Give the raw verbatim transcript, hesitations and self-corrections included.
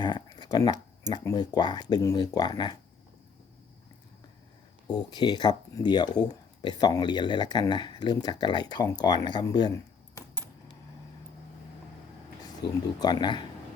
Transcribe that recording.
ฮะแล้วก็หนักหนักมือกว่า ตึงมือกว่านะ โอเคครับ เดี๋ยวไปส่องเหรียญเลยละกันนะ เริ่มจากกระไหลทองก่อนนะครับเพื่อน ซูมดูก่อนนะ